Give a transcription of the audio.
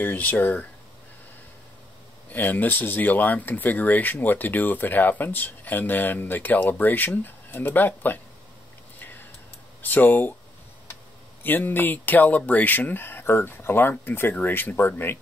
There's our, and this is the alarm configuration, what to do if it happens, and then the calibration and the backplane. So in the calibration, or alarm configuration, pardon me,